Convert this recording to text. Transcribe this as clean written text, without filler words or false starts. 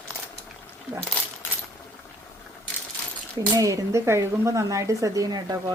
പിന്നെ എരുന്ത് കഴുകുമ്പോൾ നന്നായിട്ട് ശ്രദ്ധിക്കണം കേട്ടോ.